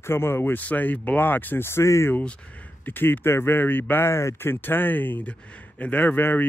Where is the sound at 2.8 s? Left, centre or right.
Left.